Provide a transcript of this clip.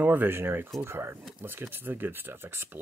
Visionary, cool card. Let's get to the good stuff.